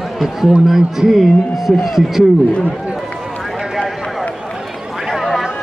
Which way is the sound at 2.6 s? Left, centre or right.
Right.